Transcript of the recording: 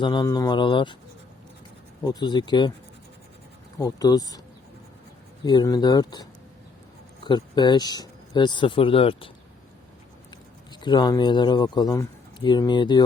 Kazanan numaralar 32, 30, 24, 45 ve 04. İkramiyelere bakalım. 27 yok.